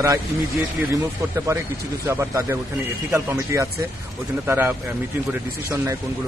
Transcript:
তারা immediately remove করতে পারে, কিছু কিছু আবার তাদের ওখানে এথিক্যাল কমিটি আছে, ওখানে তারা মিটিং করে ডিসিশন নেয় কোনগুলো।